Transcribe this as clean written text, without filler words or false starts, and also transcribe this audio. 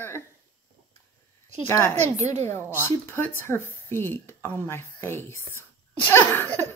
She's stuck in doo-doo a lot. She puts her feet on my face.